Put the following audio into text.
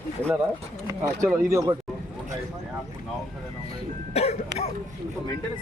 విన్నారా? చలో, ఇది ఒకటి.